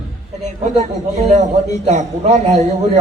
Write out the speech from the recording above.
แสดง เพราะแต่กูกินแล้วเขาดีจากกูนอนให้อยู่ผู้เดียว